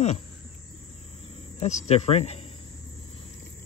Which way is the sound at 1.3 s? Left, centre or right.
Left.